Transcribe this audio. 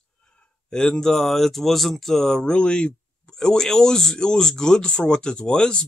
And it wasn't really. It was good for what it was,